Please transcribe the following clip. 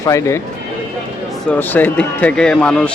Friday, so সেই দিক থেকে মানুষ।